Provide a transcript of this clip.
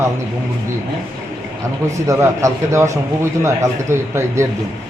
মাল নিব মুরগি। আমি কইছি দাদা কালকে দেওয়া সম্ভব হইতো না, কালকে তো একটা ঈদের দিন।